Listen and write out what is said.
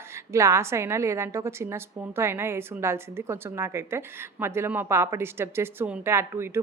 Glass అయినా లేదంటే ఒక చిన్న స్పూన్తో అయినా వేసి ఉండాల్సింది. కొంచెం నాకైతే మధ్యలో మా పాప డిస్టర్బ్ చేస్తూ ఉంటే అటు ఇటు.